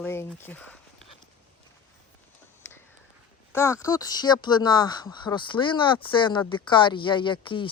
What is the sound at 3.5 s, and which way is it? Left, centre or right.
Speech, centre.